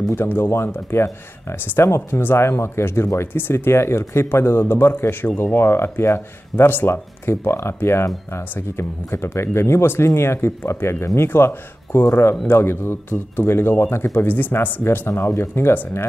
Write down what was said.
Būtent galvojant apie sistemų optimizavimą, kai aš dirbu IT srityje ir kaip padeda dabar, kai aš jau galvoju apie verslą, kaip apie, sakykim, kaip apie gamybos liniją, kaip apie gamyklą, kur vėlgi tu gali galvot, na, kaip pavyzdys, mes garsiname audio knygas, ar ne?